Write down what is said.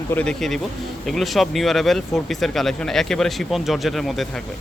করে দেখিয়ে দিব। এগুলো সব new arrival 4 পিসের কালেকশন, একেবারে শিফন জর্জেটের মধ্যে থাকবে।